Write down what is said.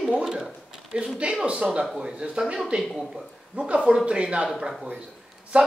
Muda. Eles não têm noção da coisa, eles também não têm culpa. Nunca foram treinados para coisa. Sabe?